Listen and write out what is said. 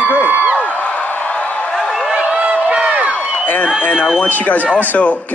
Great. And I want you guys also,